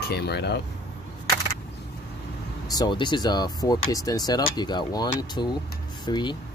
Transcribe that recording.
Came right out. So this is a 4-piston setup. You got 1, 2, 3,